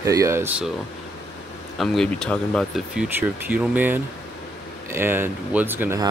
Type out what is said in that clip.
Hey guys, so I'm going to be talking about the future of Pewdleman and what's going to